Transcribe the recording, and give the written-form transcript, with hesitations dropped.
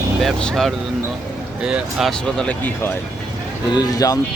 ব্যবসার জন্য হাসপাতালে কি হয় যদি জানতো।